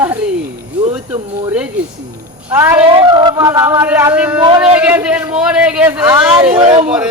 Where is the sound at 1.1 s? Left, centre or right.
Centre.